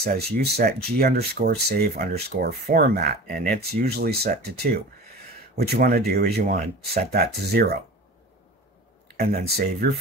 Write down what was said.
Says you set G underscore save underscore format, and it's usually set to 2. What you want to do is you want to set that to 0 and then save your